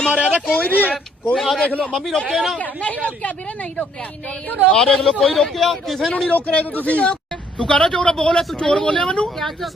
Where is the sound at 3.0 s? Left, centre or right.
Left.